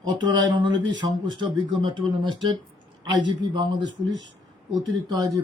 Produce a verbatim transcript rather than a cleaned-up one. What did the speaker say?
অত্র রায়ের অনুলিপি সংশ্লিষ্ট বিজ্ঞ metropolitan magistrate, I G P, Bangladesh police, অতিরিক্ত আইজি।